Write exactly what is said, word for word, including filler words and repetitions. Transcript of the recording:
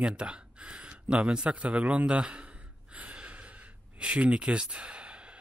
No więc tak to wygląda. Silnik jest.